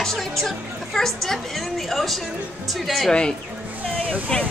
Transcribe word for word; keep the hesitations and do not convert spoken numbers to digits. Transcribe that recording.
Actually took the first dip in the ocean today. That's right. Okay.